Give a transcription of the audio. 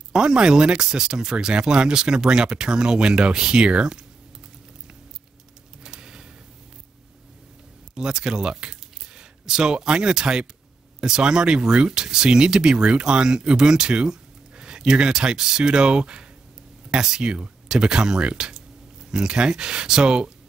On my Linux system, for example, and I'm just going to bring up a terminal window here. Let's get a look. So I'm going to type, so I'm already root, so you need to be root. On Ubuntu, you're going to type sudo su to become root. Okay, so